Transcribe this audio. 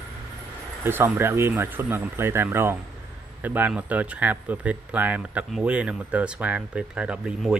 ហើយសម្ភារៈវាមួយឈុតមួយកំ pl តែម្ដងហើយបានម៉ូទ័រឆាបប្រភេទផ្លែមួយទឹកមួយហើយនិងម៉ូទ័រស្វានប្រភេទផ្លែ 10D 1។